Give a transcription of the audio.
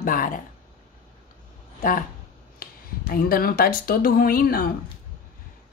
Tá? Ainda não tá de todo ruim, não.